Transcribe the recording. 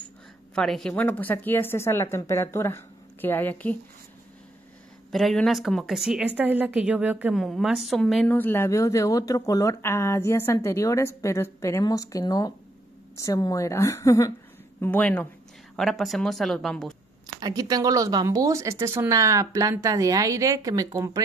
Fahrenheit. Bueno, pues aquí es esa la temperatura que hay aquí. Pero hay unas como que sí, esta es la que yo veo que más o menos la veo de otro color a días anteriores, pero esperemos que no se muera. Bueno, ahora pasemos a los bambús. Aquí tengo los bambús. Esta es una planta de aire que me compré.